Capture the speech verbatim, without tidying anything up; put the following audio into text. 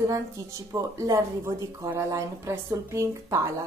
In anticipo l'arrivo di Coraline presso il Pink Palace.